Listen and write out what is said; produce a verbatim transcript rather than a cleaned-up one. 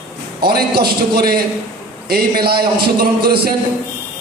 অনেক কষ্ট করে এই মেলায় অংশগ্রহণ করেছেন।